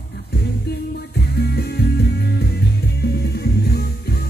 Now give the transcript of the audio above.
กับปูเก่งบ่จ้า